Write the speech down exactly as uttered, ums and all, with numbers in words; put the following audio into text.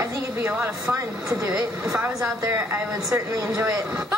I think it'd be a lot of fun to do it. If I was out there, I would certainly enjoy it.